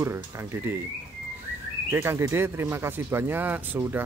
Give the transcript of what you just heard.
Kang Dede. Oke Kang Dede, terima kasih banyak sudah.